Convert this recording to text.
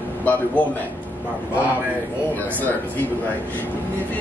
Bobby Womack. Bobby Womack. Yes, sir. Because he was like,